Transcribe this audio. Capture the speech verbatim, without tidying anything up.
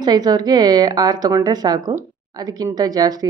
Size ಅವ್ರಿಗೆ ಆರು ತೊಗೊಂಡ್ರೆ ಸಾಕು, ಅದಕ್ಕಿಂತ ಜಾಸ್ತಿ.